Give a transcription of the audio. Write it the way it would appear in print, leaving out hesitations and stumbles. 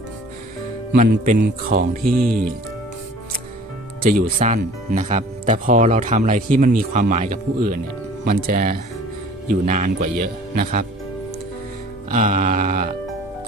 มันเป็นของที่ จะอยู่สั้นนะครับ แต่พอเราทำอะไรที่มันมีความหมายกับผู้อื่นเนี่ย มันจะ อยู่นานกว่าเยอะนะครับ